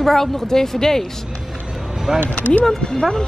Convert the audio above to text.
Überhaupt nog dvd's? Weinig. Niemand, waarom?